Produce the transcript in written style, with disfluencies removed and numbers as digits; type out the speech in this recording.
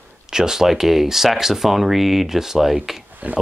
Just like a saxophone reed, just like an